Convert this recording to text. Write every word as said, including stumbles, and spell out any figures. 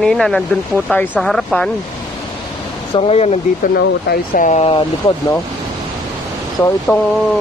Kanina nandun po tayo sa harapan. So ngayon nandito na ho tayo sa likod, no? So itong